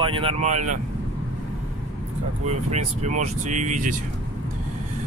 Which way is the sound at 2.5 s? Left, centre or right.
Centre.